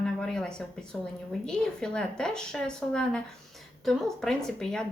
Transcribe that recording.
Варилася в підсоленій воді, філе теж солене. Тому, в принципі, я